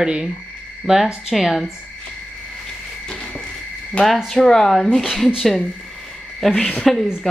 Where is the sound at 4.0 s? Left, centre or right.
Left.